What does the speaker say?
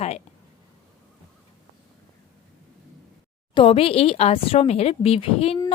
তবে এই আশ্রমের বিভিন্ন